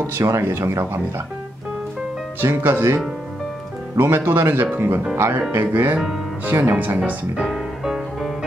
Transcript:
지원할 예정이라고 합니다. 지금까지 롬의 또 다른 제품군 R-Egg의 시연 영상이었습니다.